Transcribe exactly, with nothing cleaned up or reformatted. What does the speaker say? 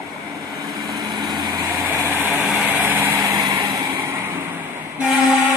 (no speech)